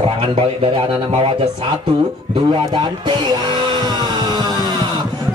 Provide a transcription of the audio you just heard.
Serangan balik dari anak-anak Mawaja, 1, 2, dan 3.